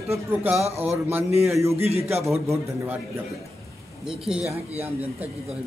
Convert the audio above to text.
नेतृत्व का और माननीय योगी जी का बहुत बहुत धन्यवाद ज्ञापित। देखिए, यहाँ की आम जनता की तो।